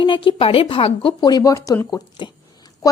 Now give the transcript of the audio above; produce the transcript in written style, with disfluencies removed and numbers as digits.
নাকি পারে ভাগ্য পরিবর্তন করতে।